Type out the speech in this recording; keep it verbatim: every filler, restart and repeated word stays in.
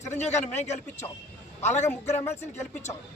చిరంజీవి గారిని మేము గెలిపించాం. అలాగే ముగ్గురు ఎమ్మెల్సీని గెలిపించాం.